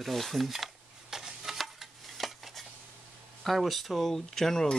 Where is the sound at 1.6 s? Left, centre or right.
Centre.